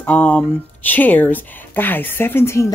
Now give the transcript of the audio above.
chairs. Guys, $17.